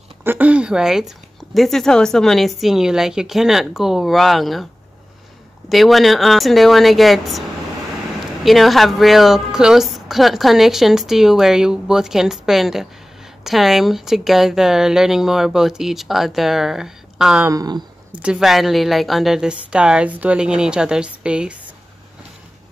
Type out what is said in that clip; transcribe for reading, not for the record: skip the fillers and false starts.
Right? This is how someone is seeing you, like you cannot go wrong. They want to get, you know, have real close connections to you where you both can spend time together, learning more about each other, divinely, like under the stars, dwelling in each other's space.